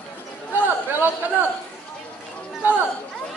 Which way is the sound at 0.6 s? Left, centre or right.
Right.